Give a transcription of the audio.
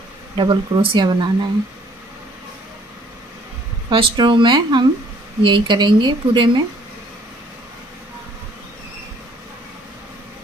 Double crochet बनाना है। First row में हम यही करेंगे पूरे में।